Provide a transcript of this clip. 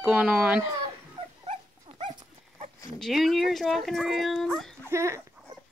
Going on. Junior's walking around.